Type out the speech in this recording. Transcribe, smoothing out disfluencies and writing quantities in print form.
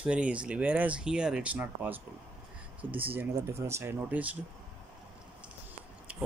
Very easily, whereas here it's not possible. So this is another difference I noticed.